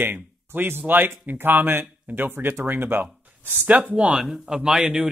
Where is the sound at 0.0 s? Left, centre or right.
Right.